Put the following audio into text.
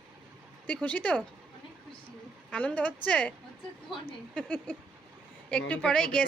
তুই খুশি তো? অনেক খুশি। আনন্দ হচ্ছে? হচ্ছে তো অনেক। একটু পরেই।